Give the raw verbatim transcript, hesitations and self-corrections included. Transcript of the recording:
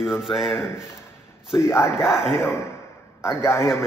What I'm saying? See, I got him. I got him.